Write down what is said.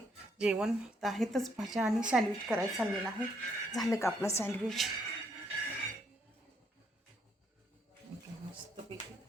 जेवण आहेतच भाज्या आणि सँडविच करायचं चाललेलं आहे. झालं का आपलं सँडविच मस्तपैकी?